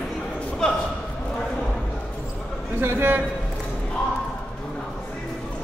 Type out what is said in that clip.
다시.